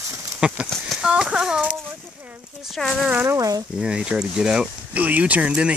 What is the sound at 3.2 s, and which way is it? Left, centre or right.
Speech, right.